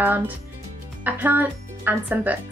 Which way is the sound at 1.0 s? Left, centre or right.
Centre.